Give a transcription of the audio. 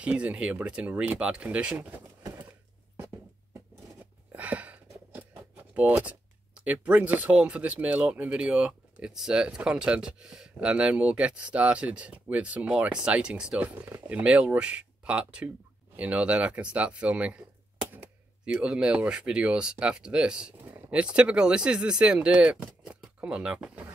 He's in here, but it's in really bad condition. But it brings us home for this mail opening video. It's content, and then we'll get started with some more exciting stuff in Mailrush Part 2. You know, then I can start filming the other Mailrush videos after this. It's typical, this is the same day. Come on now.